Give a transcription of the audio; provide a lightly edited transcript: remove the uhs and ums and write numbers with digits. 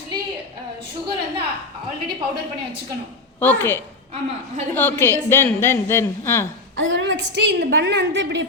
Actually sugar வந்து already powder பண்ணி வச்சுக்கணும். ஓகே. ஆமா. ஓகே, தென். அதுக்கப்புறம் வச்சுட்டு இந்த பண்ணை வந்து இப்படி.